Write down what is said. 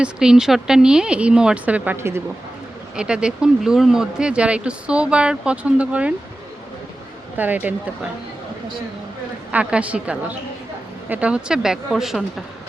স্ক্রিনশটটা নিয়ে ইমো হোয়াটসঅ্যাপে পাঠিয়ে দেবো। এটা দেখুন ব্লুর মধ্যে, যারা একটু সোবার পছন্দ করেন তারা এটা নিতে পারেন। আকাশি কালার। এটা হচ্ছে ব্যাক পোর্শনটা।